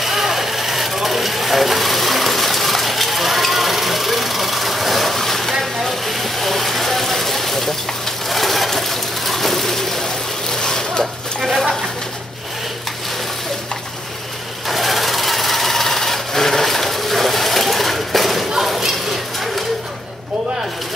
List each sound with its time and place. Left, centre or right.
0.0 s mechanisms: centre
3.4 s vehicle: centre
8.3 s sewing machine: centre
10.6 s splash: left
14.7 s sewing machine: centre
18.6 s thump: centre